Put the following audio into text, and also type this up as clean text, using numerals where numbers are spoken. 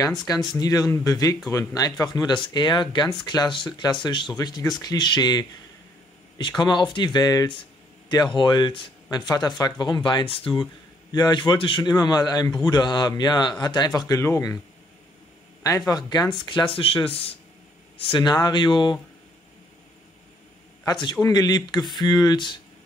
Ganz, ganz niederen Beweggründen. Einfach nur, dass er ganz klassisch, so richtiges Klischee, ich komme auf die Welt, der heult, mein Vater fragt, warum weinst du? Ja, ich wollte schon immer mal einen Bruder haben. Ja, hat er einfach gelogen. Einfach ganz klassisches Szenario, hat sich ungeliebt gefühlt.